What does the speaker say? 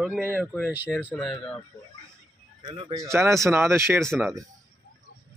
में या कोई शेर सुनाएगा आपको? चलो भाई। चलें, सुना दे, शेर सुना दे।